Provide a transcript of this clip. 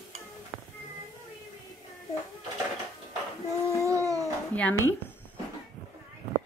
Yummy.